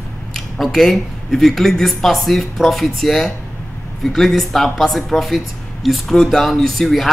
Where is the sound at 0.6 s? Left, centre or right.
Centre.